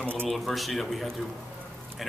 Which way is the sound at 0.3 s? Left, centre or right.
Centre.